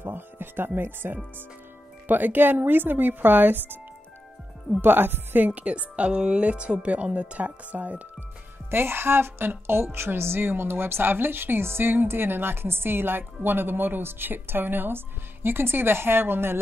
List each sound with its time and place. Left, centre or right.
0.0 s speech: right
4.8 s speech: right
5.5 s speech: right
8.6 s speech: right